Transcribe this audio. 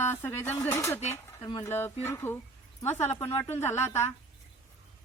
सगळेजण घरीच होते, तर म्हणलं पेरू खाऊ. मसाला पण वाटून झाला होता.